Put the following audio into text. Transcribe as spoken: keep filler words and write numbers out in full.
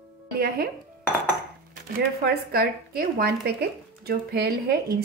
लिया है। इधर फर्स्ट कर्ड के वन पैकेट जो भेल है।